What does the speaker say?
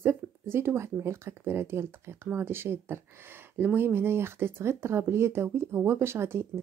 بزاف زيدوا واحد المعلقة كبيرة ديال الدقيق، ما غاديش يضر. المهم هنايا خديت غير الطراب اليدوي هو باش غادي.